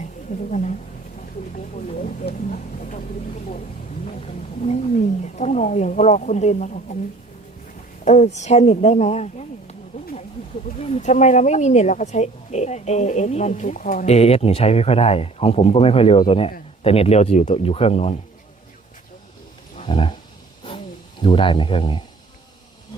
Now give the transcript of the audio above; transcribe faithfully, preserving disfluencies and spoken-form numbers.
ไปดูกันนะ ไม่มีต้องรอเดี๋ยวรอคนเดินมาก่อนกัน เออแชร์เน็ตได้ไหมอ่ะ ทำไมเราไม่มีเน็ตเราก็ใช้ A A S หนึ่ง two call นะ AIS นี่ใช้ไม่ค่อยได้ ของผมก็ไม่ค่อยเร็วตัวเนี้ย แต่เน็ตเร็วจะอยู่ตัวอยู่เครื่องโน้น นะ ดูได้ไหมเครื่องนี้